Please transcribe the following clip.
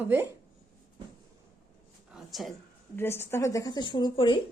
হবে। আচ্ছা, ড্রেসটা তাহলে দেখাতে শুরু করি।